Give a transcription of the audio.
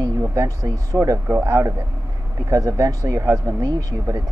You eventually sort of grow out of it, because eventually your husband leaves you, but it